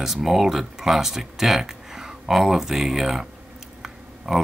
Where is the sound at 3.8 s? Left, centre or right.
Centre.